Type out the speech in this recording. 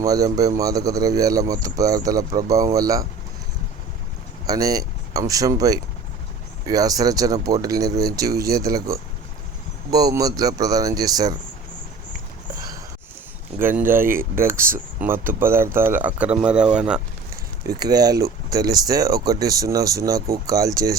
సమాజంపై మాదక ద్రవ్యాల, మత్తు పదార్థాల ప్రభావం వల్ల అనే అంశంపై వ్యాసరచన పోటీలు నిర్వహించి విజేతలకు బహుమతులు ప్రదానం చేశారు. గంజాయి, డ్రగ్స్, మత్తు పదార్థాల అక్రమ రవాణా, విక్రయాలు తెలిస్తే 100కు కాల్ చేసి.